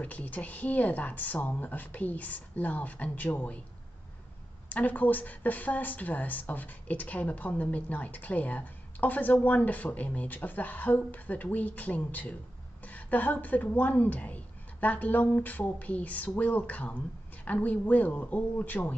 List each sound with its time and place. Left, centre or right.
0.0 s speech: left
4.6 s speech: left